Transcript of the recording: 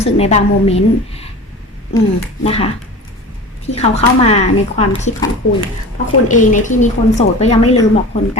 สึกในบาง moment นะคะ ที่เขาเข้ามาในความคิดของคุณ เพราะคุณเองในที่นี้คนโสดก็ยังไม่ลืมหรอกคน